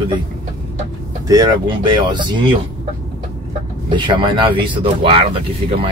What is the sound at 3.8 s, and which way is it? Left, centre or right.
Speech, right.